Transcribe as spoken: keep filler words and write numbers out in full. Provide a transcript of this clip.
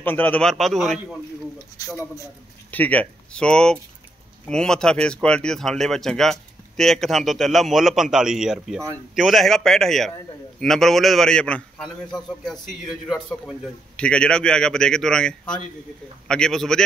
ਪੰਦਰਾਂ ਤੋਂ ਬਾਹਰ ਪਾ ਦੂ ਹੋਰੀ? ਹਾਂਜੀ, ਹੁਣ ਵੀ ਹੋਊਗਾ ਚੌਦਾਂ ਪੰਦਰਾਂ ਕਿਲੋ। ਠੀਕ ਹੈ। ਸੋ ਮੂੰਹ ਮੱਥਾ, ਫੇਸ ਕੁਆਲਿਟੀ ਤੇ ਥਣ ਲੇਵਾ ਚੰਗਾ ਤੇ ਇੱਕ ਥਣ ਤੋਂ ਤੇਲਾ, ਮੁੱਲ ਪੰਤਾਲੀ ਹਜ਼ਾਰ ਰੁਪਇਆ। ਹਾਂਜੀ। ਤੇ ਉਹਦਾ ਹੈਗਾ ਪੈਂਹਠ ਹਜ਼ਾਰ। ਪੈਂਹਠ ਹਜ਼ਾਰ। ਨੰਬਰ ਬੋਲੇ ਦੁਬਾਰੇ ਜੀ ਆਪਣਾ। ਅਠਾਨਵੇਂ ਸੱਤ ਸੌ ਇਕਿਆਸੀ ਜ਼ੀਰੋ ਜ਼ੀਰੋ ਅੱਠ ਸੌ ਇਕਵੰਜਾ ਜੀ। ਠੀਕ ਹੈ, ਜਿਹੜਾ ਕੋਈ ਆ ਗਿਆ ਆਪਾਂ ਦੇ ਕੇ ਤੋਰਾਂਗੇ। ਹਾਂਜੀ, ਦੇ ਕੇ ਤੋਰਾਂਗੇ। ਅੱਗੇ ਪਸ਼ੂ ਵਧੀਆ।